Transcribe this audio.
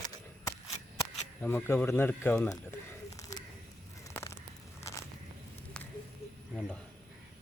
നമുക്ക് ഇവിടുന്ന് എടുക്കാവും നല്ലത്. കണ്ടോ?